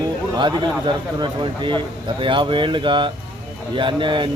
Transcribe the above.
మాదిగలకు జరుగుతున్నటువంటి గత 50 ఏళ్లుగా ఈ అన్యాయాన్ని.